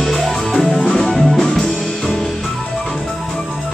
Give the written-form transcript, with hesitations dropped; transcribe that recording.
(no speech)